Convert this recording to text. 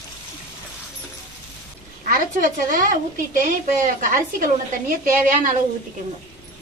அரைச்சி வச்சதை ஊற்றிட்டேன். இப்போ அரிசி கழுவுன தண்ணியை தேவையான அளவு ஊற்றிக்கோங்க.